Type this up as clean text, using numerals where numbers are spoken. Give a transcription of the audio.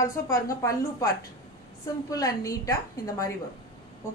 Also பாருங்க, பல்லு part simple and நீட்டாக இந்த மாதிரி வரும்.